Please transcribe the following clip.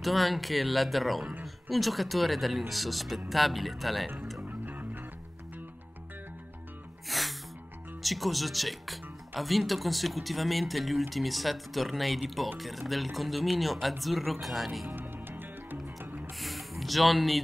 Anche Ladron, un giocatore dall'insospettabile talento. Cicoso Cech ha vinto consecutivamente gli ultimi 7 tornei di poker del condominio Azzurro Cani. Johnny.